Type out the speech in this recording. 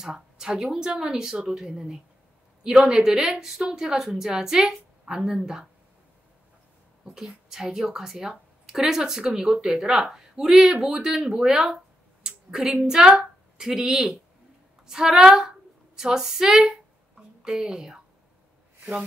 자기 혼자만 있어도 되는 애. 이런 애들은 수동태가 존재하지 않는다. 오케이? 잘 기억하세요. 그래서 지금 이것도 얘들아, 우리의 모든 뭐예요? 그림자들이 사라졌을 때예요. 그럼.